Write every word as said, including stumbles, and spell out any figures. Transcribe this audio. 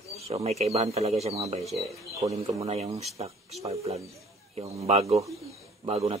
So may kaibahan talaga siya mga bay. So, kunin ko muna yung stock spark plug, yung bago, bago na.